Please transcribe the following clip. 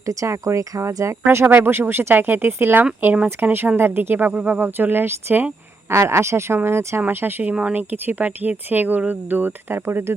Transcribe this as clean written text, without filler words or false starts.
একটু চা করে খাওয়া যাক। আমরা সবাই বসে বসে চা খাইতেছিলাম। এর মাঝখানে সন্ধ্যার দিকে বাবুর বাবাও চলে আসছে। আর আসার সময় হচ্ছে আমার শাশুড়ি মা অনেক কিছুই পাঠিয়েছে, গরুর দুধ, তারপরে দুধ।